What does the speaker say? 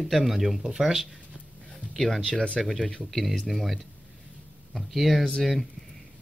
Szerintem nagyon pofás. Kíváncsi leszek, hogy hogy fog kinézni majd a kijelzőn.